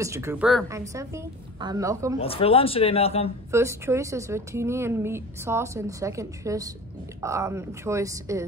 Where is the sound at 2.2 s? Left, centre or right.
Centre.